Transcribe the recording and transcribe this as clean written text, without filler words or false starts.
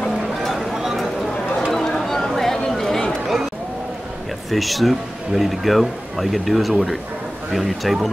You got fish soup ready to go. All you got to do is order it. It'll be on your table in